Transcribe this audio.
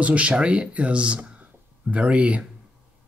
Sherry is very